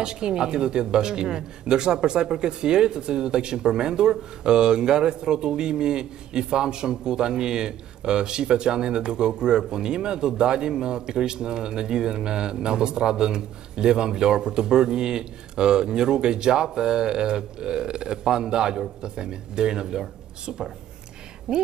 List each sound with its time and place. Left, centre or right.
0.0 s speech: right